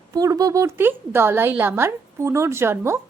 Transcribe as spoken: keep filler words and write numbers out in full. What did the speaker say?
পূর্ববর্তী দলাই লামার পুনর্জন্ম।